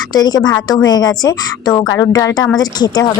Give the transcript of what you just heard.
তো এদিকে ভাতও হয়ে গেছে। তো গাড়ুর ডালটা আমাদের খেতে হবে।